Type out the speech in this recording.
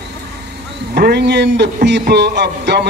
Bringing the people of Dominica.